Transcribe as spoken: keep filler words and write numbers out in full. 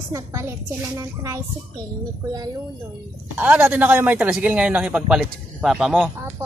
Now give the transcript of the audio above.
Nagpalit sila ng tricycle ni Kuya Lulong. Ah, dati na kayo may tricycle, ngayon nakipagpalit si papa mo. Opo.